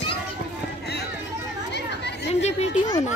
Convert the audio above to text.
Ma'am ये video बना।